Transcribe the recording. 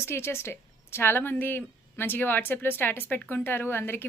Teachers day చాలామంది మంచిగా వాట్సాప్లో స్టేటస్ పెట్టుకుంటారు, అందరికీ.